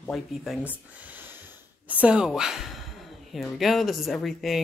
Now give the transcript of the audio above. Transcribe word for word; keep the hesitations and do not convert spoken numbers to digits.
wipey things. So here we go. This is everything.